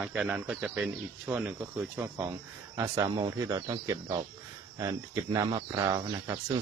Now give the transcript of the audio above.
ลังจากนั้นก็จะเป็นอีกช่วงหนึ่งก็คือช่วงของอาสามงที่เราต้องเก็บดอก เก็บน้ำมะพร้าวนะครับซึ่ง